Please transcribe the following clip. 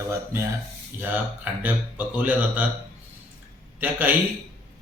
बातम्या ह्या कांड्या पकवल्या जातात, त्या काही.